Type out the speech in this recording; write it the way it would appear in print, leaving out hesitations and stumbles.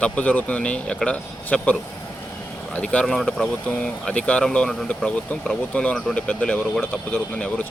తప్పు జరుగుతుందని ఎక్కడ చెప్పరు. అధికారంలో ఉన్నటువంటి ప్రభుత్వం, ప్రభుత్వంలో ఉన్నటువంటి పెద్దలు ఎవరు కూడా తప్పు జరుగుతుందని ఎవరు.